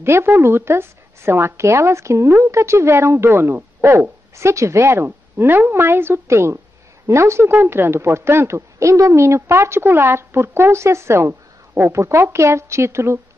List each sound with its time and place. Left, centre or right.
0.0 s speech: right